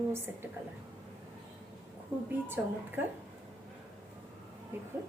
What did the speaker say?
একটা কালার, খুবই চমৎকার। দেখুন।